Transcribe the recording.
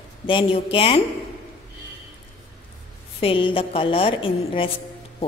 Then you can fill the color in rest.